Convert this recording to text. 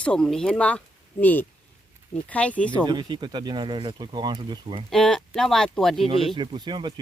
ส้มนี่เห็นบ่นี่ นี่ไข่สีส้ม Vérifie que tu as bien le truc orange dessous, hein. เออแล้วว่าตรวจดี Sinon, laisse-les pousser, on va tuer.